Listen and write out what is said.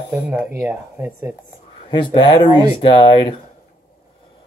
Yeah, it's His batteries died.